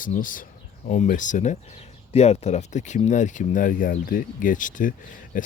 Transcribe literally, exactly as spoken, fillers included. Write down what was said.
on beş sene. Diğer tarafta kimler kimler geldi, geçti.